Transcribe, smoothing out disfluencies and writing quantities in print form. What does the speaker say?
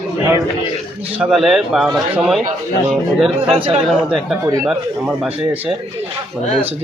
এখন সকালে 12টার সময় মানে ওদের ফ্রেন্ড সার্কেলের মধ্যে একটা পরিবার আমার বাসায় এসে মানে বলছে যে।